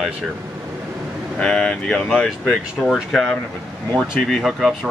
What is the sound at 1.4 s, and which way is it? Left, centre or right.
Speech, centre.